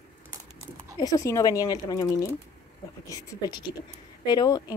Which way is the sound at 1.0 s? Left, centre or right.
Centre.